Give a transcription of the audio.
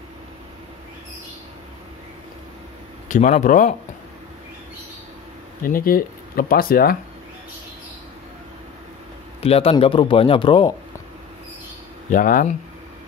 Gimana bro? Ini ki lepas ya. Kelihatan nggak perubahannya bro? Ya kan?